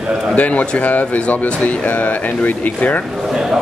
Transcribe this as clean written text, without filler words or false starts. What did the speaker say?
Then what you have is obviously Android Eclair.